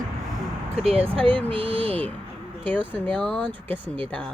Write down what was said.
그리의 삶이 되었으면 좋겠습니다.